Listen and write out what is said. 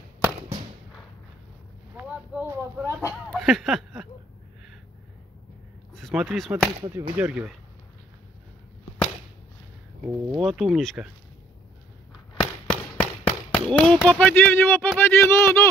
Болат, голову аккуратно. Смотри, смотри, смотри, выдергивай. Вот умничка. О, попади в него, попади, ну, ну.